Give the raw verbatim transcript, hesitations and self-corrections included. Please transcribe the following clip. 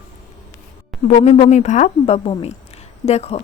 বমি বমি ভাব বা বমি। দেখো।